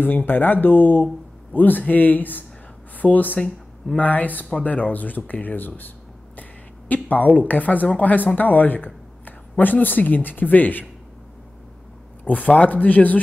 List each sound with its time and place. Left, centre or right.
0.0 s speech: left
3.3 s speech: centre
3.9 s speech: left
6.9 s speech: left
12.3 s speech: left